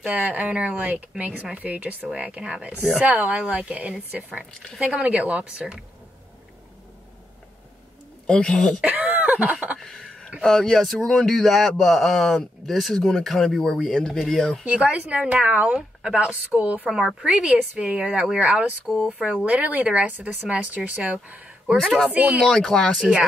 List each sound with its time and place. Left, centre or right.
0.1 s a sound: right
0.5 s speech: right
3.0 s speech: right
8.3 s speech: centre
8.8 s a sound: right
9.8 s speech: centre
14.6 s speech: right
22.5 s speech: centre